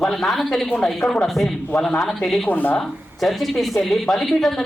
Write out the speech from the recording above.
వాళ్ళ నాన్న తెలియకుండా, ఇక్కడ కూడా సేమ్, వాళ్ళ నాన్న తెలియకుండా చర్చికి తీసుకెళ్ళి బలిపీఠం.